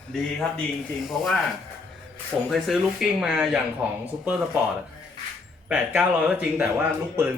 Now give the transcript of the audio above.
ดีครับดีจริงๆ เพราะว่า ผมเคยซื้อลูกกลิ้งมาอย่างของซูเปอร์สปอร์ต800-900ก็จริงแต่ว่าลูกปืน